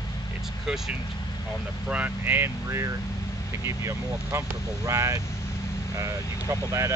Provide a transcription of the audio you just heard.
It's cushioned on the front and rear to give you a more comfortable ride. You couple that